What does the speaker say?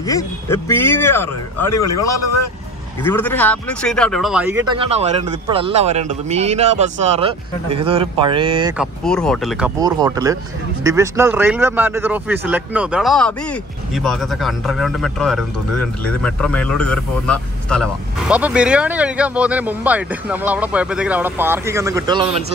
PVR അടിപൊളി, കൊള്ളാലത്. ഇത് ഇവിടുത്തെ ഒരു ഹാപ്പനിങ് സ്ട്രീറ്റ് ആണ്. ഇവിടെ വൈകിട്ടെങ്ങാണ്ടാ വരേണ്ടത്, ഇപ്പോഴല്ല വരേണ്ടത്. മീന ബസാറ്, ഏതോ ഒരു പഴയ Kapoor hotel, divisional railway manager office, Lucknow. Dada Abi. ഈ ഭാഗത്തൊക്കെ അണ്ടർഗ്രൗണ്ട് മെട്രോ ആയിരുന്നു തോന്നുന്നു. ഇത് കണ്ടില്ലേ, ഇത് മെട്രോ മേലോട്ട് കയറി പോകുന്ന സ്ഥലമാണ്. അപ്പൊ ബിരിയാണി കഴിക്കാൻ പോകുന്നതിന് മുമ്പായിട്ട് നമ്മൾ അവിടെ പോയപ്പോഴത്തേക്കും അവിടെ പാർക്കിംഗ് ഒന്നും കിട്ടുമല്ലോ എന്ന് മനസ്സിലായി.